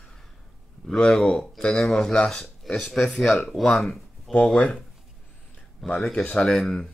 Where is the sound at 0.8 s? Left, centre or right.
Centre.